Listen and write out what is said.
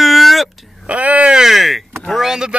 Hey, we're on the